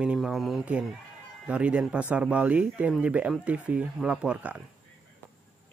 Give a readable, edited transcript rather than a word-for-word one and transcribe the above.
Minimal mungkin. Dari Denpasar, Bali, tim JBM TV melaporkan.